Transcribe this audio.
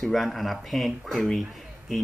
To run an append query in